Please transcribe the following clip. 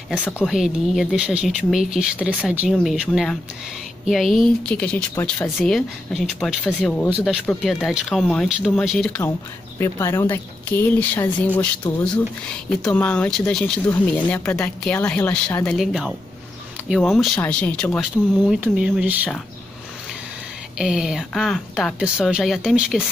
Essa correria deixa a gente meio que estressadinho mesmo, né? E aí, o que que a gente pode fazer? A gente pode fazer uso das propriedades calmantes do manjericão, preparando aquele chazinho gostoso e tomar antes da gente dormir, né? Pra dar aquela relaxada legal. Eu amo chá, gente, eu gosto muito mesmo de chá. Ah, tá, pessoal, eu já ia até me esquecer.